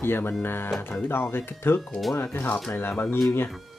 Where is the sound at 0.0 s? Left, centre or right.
Left.